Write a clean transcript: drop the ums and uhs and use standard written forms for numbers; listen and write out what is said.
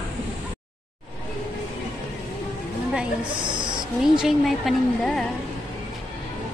Guys, arranging my paninda.